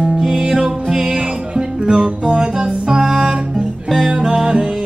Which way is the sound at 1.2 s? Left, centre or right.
Right.